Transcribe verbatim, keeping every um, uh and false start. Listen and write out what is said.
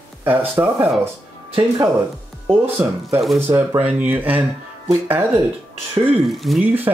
Uh, Star Pals, Team Colored, awesome. That was uh, brand new, and we added two new